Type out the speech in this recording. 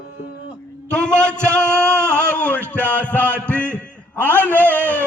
तुमच्या उष्ट्यासाठी आलो.